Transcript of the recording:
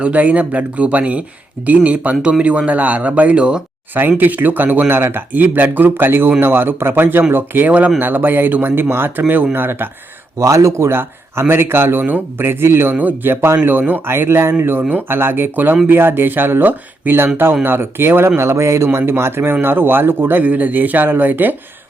అరుదైన blood group అని దీన్ని 1960లో సైంటిస్టులు కనుగొన్నారట. ఈ బ్లడ్ గ్రూప్ కలిగి ఉన్నవారు ప్రపంచంలో కేవలం 45 మంది మాత్రమే ఉన్నారట. వాళ్ళు కూడా అమెరికాలోను, బ్రెజిల్లోను, జపాన్లోను, ఐర్లాండ్లోను, అలాగే కొలంబియా దేశాలలో వీళ్ళంతా ఉన్నారు. కేవలం 45 మంది మాత్రమే ఉన్నారు. వాళ్ళు కూడా వివిధ దేశాలలో అయితే